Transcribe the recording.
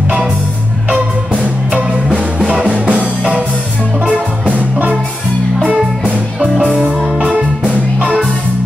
(no speech)